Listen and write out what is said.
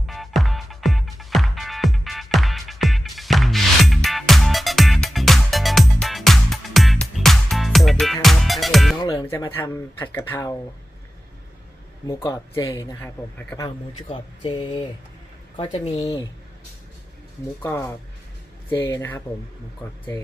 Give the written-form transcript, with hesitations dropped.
สวัสดีครับครับผมน้องเหลิมจะมาทำผัดกะเพรา หมูกรอบเจนะครับผมผัดกะเพราหมูกรอบเจ ก็จะมี หมูกรอบ เจนะครับผมหมูกรอบเจ